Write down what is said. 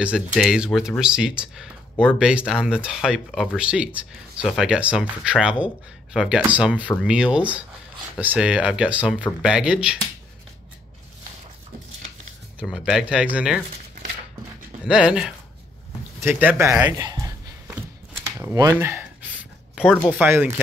Is a day's worth of receipts, or based on the type of receipts. So if I got some for travel, if I've got some for meals, let's say I've got some for baggage, throw my bag tags in there, and then take that bag, one portable filing cabinet.